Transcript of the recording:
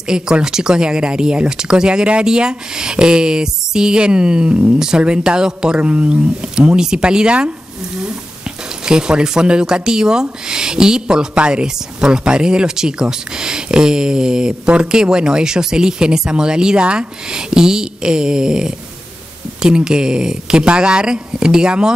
Con los chicos de agraria. Los chicos de agraria siguen solventados por municipalidad, que es por el fondo educativo, y por los padres de los chicos, porque bueno, ellos eligen esa modalidad y tienen que pagar, digamos.